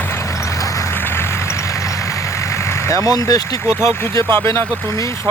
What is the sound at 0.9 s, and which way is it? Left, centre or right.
Vehicle, left.